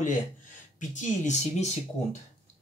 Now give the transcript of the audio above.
Более 5 или 7 секунд.